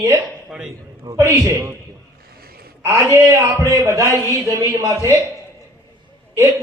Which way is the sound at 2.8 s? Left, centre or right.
Right.